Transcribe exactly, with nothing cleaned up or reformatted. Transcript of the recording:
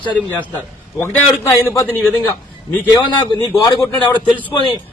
చేస్తారు. ఒకటే అడుగుతున్నా, అయ్యన్న పాత్రుడు, నీ విధంగా మీకేమన్నా నీ గోడ కొట్టినాడు ఎవడో తెలుసుకొని.